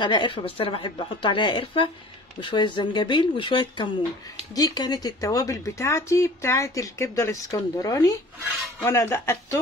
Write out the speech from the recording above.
عليها قرفه، بس أنا بحب أحط عليها قرفه وشوية زنجبيل وشوية كمون. دي كانت التوابل بتاعتي بتاعه الكبده الاسكندراني. وأنا دقه.